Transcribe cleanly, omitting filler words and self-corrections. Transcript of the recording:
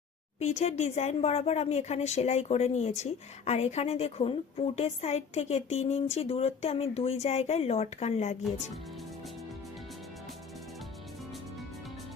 পিঠের ডিজাইন বরাবর আমি এখানে সেলাই করে নিয়েছি। আর এখানে দেখুন পুটের সাইড থেকে 3 ইঞ্চি দূরত্বে আমি দুই জায়গায় লটকান লাগিয়েছি।